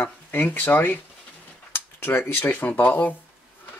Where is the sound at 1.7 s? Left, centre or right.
Left.